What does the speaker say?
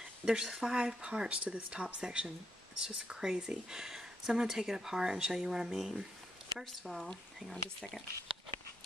There's 5 parts to this top section. It's just crazy. So I'm going to take it apart and show you what I mean. First of all, hang on just a second.